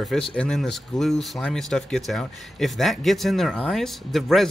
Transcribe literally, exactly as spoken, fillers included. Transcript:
And then this glue, slimy stuff gets out. If that gets in their eyes, the resin